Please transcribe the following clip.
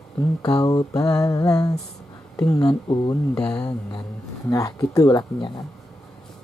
Engkau balas dengan undangan. Nah, gitu lagunya kan.